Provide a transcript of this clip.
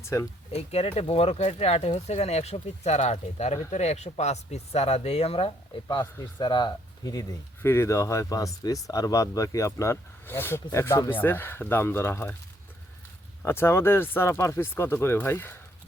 এই ক্যারেটে বড় ক্যারেটে আটে হচ্ছে এখানে 100 পিস চারা আটে, তার ভিতরে 105 পিস চারা দেই আমরা, এই 5 পিস চারা ফ্রি দেই। ফ্রি দেওয়া হয় 5 পিস, আর বাদ বাকি আপনার 100 পিসের 100 পিসের দাম ধরা হয়। আচ্ছা, আমাদের চারা পার পিস কত করে ভাই?